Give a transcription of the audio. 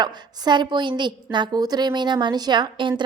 సరిపోయింది, నా కూతురేమైనా మనిషా యంత్రం?